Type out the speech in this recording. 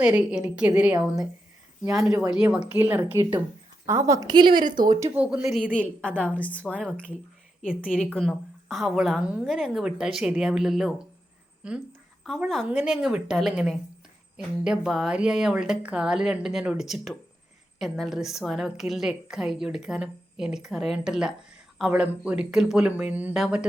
നേരെ എനിക്കെതിരെയാവുന്നു. ഞാനൊരു വലിയ വക്കീലിനിറക്കിയിട്ടും ആ വക്കീൽ വരെ തോറ്റുപോകുന്ന രീതിയിൽ അതാ റിസ്വാന വക്കീൽ എത്തിയിരിക്കുന്നു. അവൾ അങ്ങനെ അങ്ങ് വിട്ടാൽ ശരിയാവില്ലല്ലോ. അവൾ അങ്ങനെ അങ്ങ് വിട്ടാലെങ്ങനെ? എന്റെ ഭാര്യയായ അവളുടെ കാല് രണ്ടും ഞാൻ ഒടിച്ചിട്ടു. എന്നാൽ റിസ്വാന വക്കീലിന്റെ കൈ ഒടിക്കാനും എനിക്കറിയണ്ടില്ല. അവളെ ഒരിക്കൽ പോലും മിണ്ടാൻ പറ്റാ.